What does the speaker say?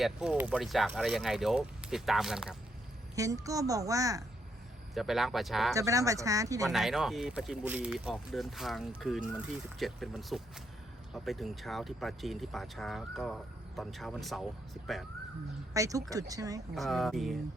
ยดผู้บริจาคอะไรยังไงเดี๋ยวติดตามกันครับ เห็นก็บอกว่า จะไปล้างป่าช้า จะไปล้างป่าช้าที่ไหน วันไหนเนาะ ที่ปราจีนบุรีออกเดินทางคืนวันที่ 17 เป็นวันศุกร์เราไปถึงเช้าที่ปราจีนที่ป่าช้าก็ตอนเช้าวันเสาร์18 ไปทุกจุดใช่ไหมของ มี